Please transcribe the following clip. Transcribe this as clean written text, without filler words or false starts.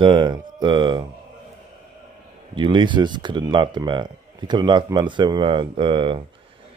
Done. Ulises could have knocked him out. He could have knocked him out in the seventh round.